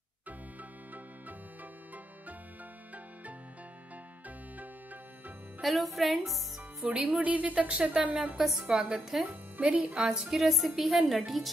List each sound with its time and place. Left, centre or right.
5.6 s a woman's voice: centre
6.9 s a woman's voice: right
8.4 s a woman's voice: centre
9.2 s speech: right
10.0 s a woman's voice: centre